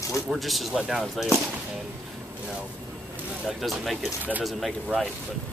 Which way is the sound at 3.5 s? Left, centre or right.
Centre.